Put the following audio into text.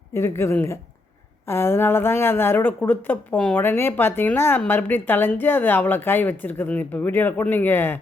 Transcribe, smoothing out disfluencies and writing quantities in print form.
இருக்குதுங்க. அதனால தாங்க அந்த அறுவடை கொடுத்த உடனே பார்த்தீங்கன்னா மறுபடியும் தழைஞ்சு அது அவ்வளோ காய் வச்சுருக்குதுங்க. இப்போ வீடியோவில் கூட நீங்கள்.